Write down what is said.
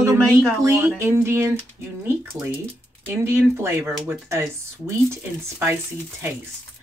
Uniquely Indian flavor with a sweet and spicy taste.